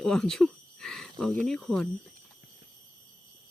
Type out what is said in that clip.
ออกอยู่ในขอน